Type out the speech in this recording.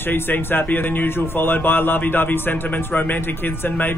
She seems happier than usual, followed by lovey-dovey sentiments, romantic hints, and maybe